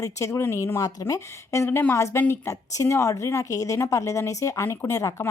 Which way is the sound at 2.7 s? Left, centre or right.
Left.